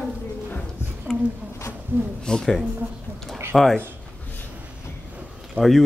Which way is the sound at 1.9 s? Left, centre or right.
Right.